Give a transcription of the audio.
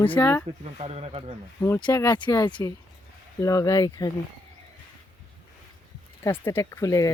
মোচা কাটবে না, কাটবে না। মোচা গাছে আছে, লগা এখানে। কাস্তেটা খুলে গেছে।